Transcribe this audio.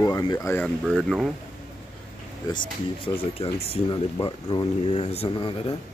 On the Ironbird now. Yes, peeps, as you can see in the background here and all of that.